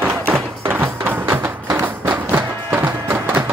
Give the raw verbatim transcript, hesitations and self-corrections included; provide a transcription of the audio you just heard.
(no speech)